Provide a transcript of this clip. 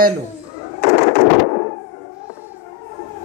Hello.